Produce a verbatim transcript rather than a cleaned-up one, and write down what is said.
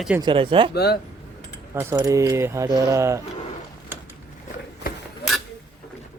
Change करायचा आहे. हा, सॉरी, हा जरा.